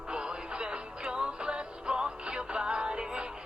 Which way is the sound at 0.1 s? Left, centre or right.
Centre.